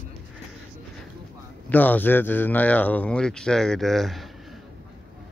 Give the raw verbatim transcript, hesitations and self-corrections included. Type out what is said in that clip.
Daar zitten ze, nou ja, wat moet ik zeggen, de...